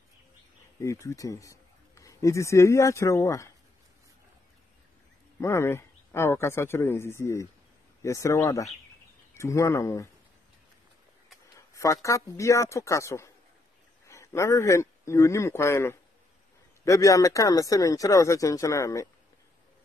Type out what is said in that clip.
Ɛyɛ two things. Nti sɛ yɛyi akyerɛ wo a, maame a wɔkasa kyerɛ yɛn sisi yi, yɛsrɛ wo ada, tu ho anammɔn. Fa ka biara to ka so na hwehwɛ nea onim kwan no. Da bi a meka me se menkyerɛ wo sɛ kyenkyen a me.